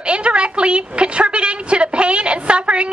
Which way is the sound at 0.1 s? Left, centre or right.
Right.